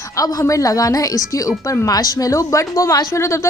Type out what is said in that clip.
अब हमें लगाना है इसके ऊपर मार्शमेलो, बट वो मार्शमेलो तब तक।